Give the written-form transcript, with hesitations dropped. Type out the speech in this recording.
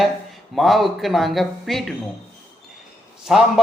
மாவுக்கு நாங்கள் பீட்டணும். சாம்பார்.